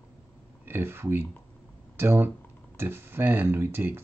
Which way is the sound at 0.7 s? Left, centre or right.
Right.